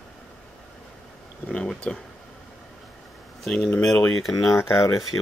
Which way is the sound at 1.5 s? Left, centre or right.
Centre.